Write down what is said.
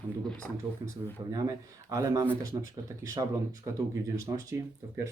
Tam długopisem czy ołówkiem sobie wypełniamy, ale mamy też na przykład taki szablon szkatułki wdzięczności. To w pierwszym